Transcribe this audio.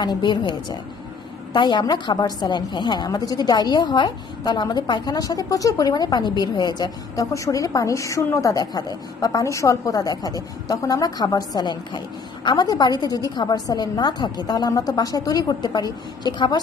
পানি বের হয়ে যায়, তাই আমরা খাবার স্যালাইন খাই। হ্যাঁ, আমাদের যদি ডায়রিয়া হয় তাহলে আমাদের পায়খানার সাথে প্রচুর পরিমাণে পানি বের হয়ে যায়, তখন শরীরে পানির শূন্যতা দেখা দেয় বা পানির স্বল্পতা দেখা দেয়, তখন আমরা খাবার স্যালাইন খাই। আমাদের বাড়িতে যদি খাবার স্যালাইন না থাকে তাহলে আমরা তো বাসায় তৈরি করতে পারি। সেই খাবার